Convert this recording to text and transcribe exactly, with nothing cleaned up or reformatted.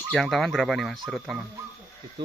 Yang taman berapa nih Mas? Serut taman? Itu.